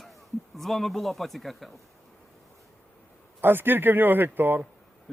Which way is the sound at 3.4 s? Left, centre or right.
Right.